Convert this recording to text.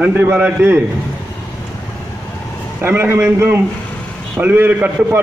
நன்றி பாராட்டி தமிழகம் எங்கும் பல்வேறு கட்டுப்பாடு.